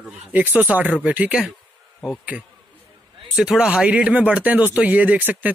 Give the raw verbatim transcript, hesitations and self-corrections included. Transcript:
एक सौ साठ रुपए, ठीक है, ओके। उससे थोड़ा हाई रेट में बढ़ते हैं दोस्तों, ये देख सकते हैं।